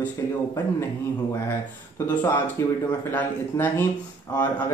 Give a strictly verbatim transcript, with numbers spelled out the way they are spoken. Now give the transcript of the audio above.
के लिए ओपन नहीं हुआ है। तो दोस्तों आज की वीडियो में फिलहाल इतना ही, और अगर।